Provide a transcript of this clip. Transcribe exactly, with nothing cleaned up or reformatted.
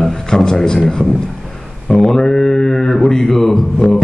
감사하게 생각합니다. 어, 오늘 우리 그 어,